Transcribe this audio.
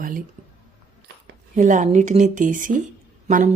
ఇలా అన్నిటినీ తీసి మనం.